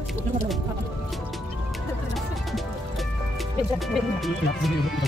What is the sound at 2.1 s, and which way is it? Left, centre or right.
Music, centre.